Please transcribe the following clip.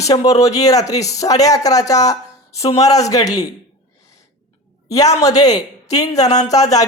डिसेंबर रोजी रात्री 11:30च्या सुमारास घडली. यामध्ये 3 जणांचा जागी.